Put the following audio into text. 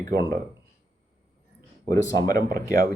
കൊണ്ട് ഒരു സമരം.